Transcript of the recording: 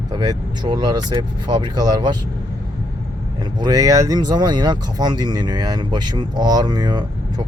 Tabii Çorlu arası hep fabrikalar var. Yani buraya geldiğim zaman inan kafam dinleniyor. Yani başım ağrımıyor. Çok.